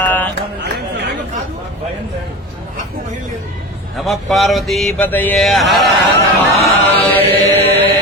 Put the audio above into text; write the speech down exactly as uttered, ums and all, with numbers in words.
నమ పార్వతీపతయే హర హర మహాదేవ.